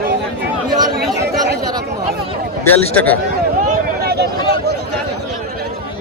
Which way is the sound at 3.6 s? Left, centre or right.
Right.